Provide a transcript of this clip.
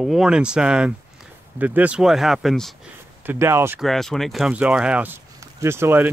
Warning sign that this is what happens to Dallisgrass when it comes to our house, just to let it